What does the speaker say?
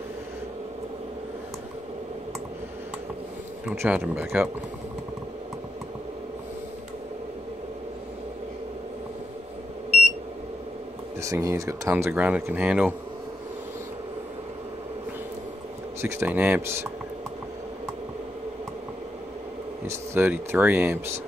We'll charge them back up. This thing here's got tons of grunt it can handle. 16 amps. Here's 33 amps.